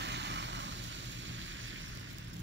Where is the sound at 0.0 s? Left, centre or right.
Right.